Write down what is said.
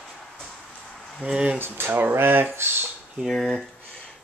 And some tower racks here.